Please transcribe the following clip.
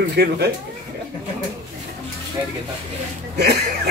Kayak digentak.